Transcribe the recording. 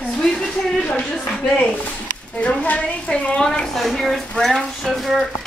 Sweet potatoes are just baked. They don't have anything on them, so here's brown sugar.